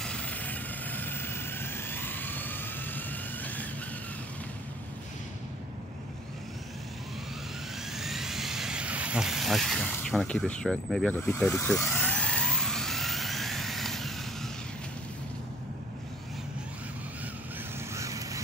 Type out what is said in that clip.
Oh, I'm trying to keep it straight. Maybe I could be 32.